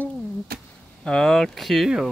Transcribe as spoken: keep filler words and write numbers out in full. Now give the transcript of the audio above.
Oh, cute.